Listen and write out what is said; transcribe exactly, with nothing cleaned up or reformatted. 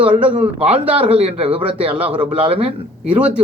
வருடங்கள் வாழ்ந்தார்கள் என்ற விவரத்தை அல்லாஹ் ரபுல் ஆலமீன் இருபத்தி.